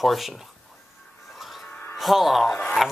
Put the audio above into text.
Portion. Hello.